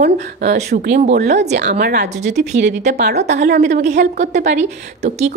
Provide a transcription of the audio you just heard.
সুগ্রীব বলল যে আমার রাজ্য যদি ফিরে দিতে পারো তাহলে আমি তোমাকে হেল্প করতে পারি। তো কী